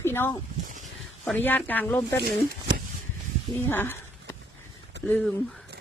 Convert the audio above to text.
พี่น้อง ขออนุญาตกางร่มแป๊บหนึ่ง นี่ค่ะ ลืม